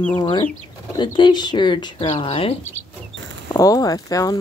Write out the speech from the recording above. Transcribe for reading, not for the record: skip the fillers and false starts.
More, but they sure try. Oh, I found